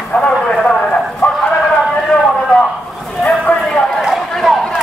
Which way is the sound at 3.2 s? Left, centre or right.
Centre.